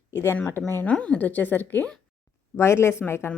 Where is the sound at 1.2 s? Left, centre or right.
Left.